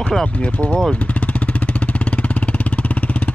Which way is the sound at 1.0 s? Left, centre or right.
Left.